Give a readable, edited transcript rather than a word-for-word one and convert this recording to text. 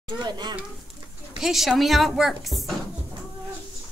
Do it now. Okay, show me how it works.